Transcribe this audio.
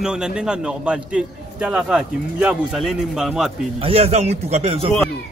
Na ndenge normal te, tala kaka ke ya bozali ne Mbala mo apeli. Aye aza mutuka mpe.